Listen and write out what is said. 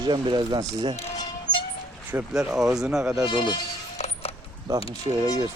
Birazdan size. Çöpler ağzına kadar dolu. Bakın şöyle göster.